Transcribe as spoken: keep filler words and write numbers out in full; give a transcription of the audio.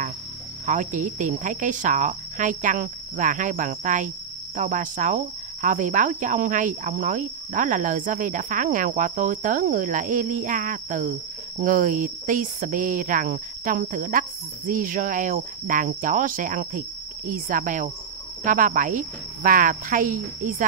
Họ chỉ tìm thấy cái sọ, hai chân và hai bàn tay. Câu ba mươi sáu. Họ vì báo cho ông hay, ông nói, đó là lời Gia-vê đã phán ngang qua tôi tớ người là Elia từ người Tisbe rằng trong thửa đất Israel đàn chó sẽ ăn thịt Isabel. Câu ba mươi bảy. Và thay Isabel.